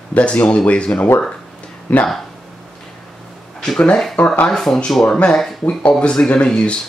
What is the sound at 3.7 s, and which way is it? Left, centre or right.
Speech, left.